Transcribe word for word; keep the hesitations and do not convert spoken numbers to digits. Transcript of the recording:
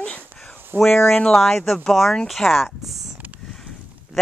Wherein lie the barn cats.